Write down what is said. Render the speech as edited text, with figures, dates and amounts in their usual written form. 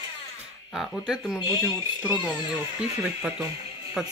А вот это мы будем вот с трудом в него впихивать потом.